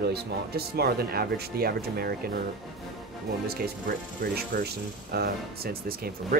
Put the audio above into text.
Really small, just smaller than the average American, or well, in this case, British person, since this came from Britain.